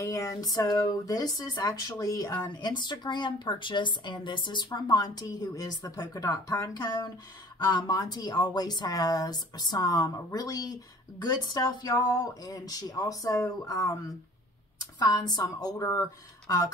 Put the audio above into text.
And so this is actually an Instagram purchase, and this is from Monty, who is the Polka Dot Pinecone. Monty always has some really good stuff, y'all, and she also finds some older